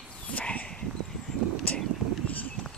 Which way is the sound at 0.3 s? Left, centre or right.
Left.